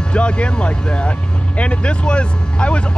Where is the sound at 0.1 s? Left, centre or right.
Left.